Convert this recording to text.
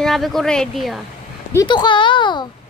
Sinabi ko ready ah. Dito ka!